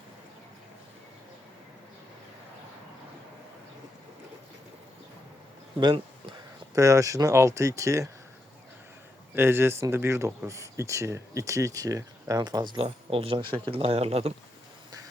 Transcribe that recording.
Ben pH'ını 6.2, EC'sinde 1.9, 2, 2.2 en fazla olacak şekilde ayarladım.